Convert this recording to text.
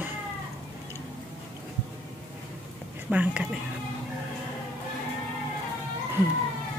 Mangkat ya.